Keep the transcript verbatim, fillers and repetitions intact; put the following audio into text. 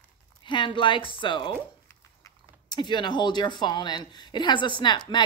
Hand like so. If you wanna hold your phone, and it has a snap magnet.